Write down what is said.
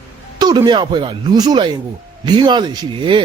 သူ့ဓမြအဖွဲ့ကလူစုလိုက်ရင်ကို450ရှိတယ်။